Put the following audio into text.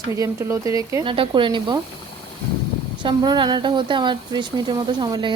Medium to লোতে রেখে রান্নাটা করে নিব। সম্পূর্ণ রান্নাটা হতে আমার 30 মিনিটের মতো সময় লেগে।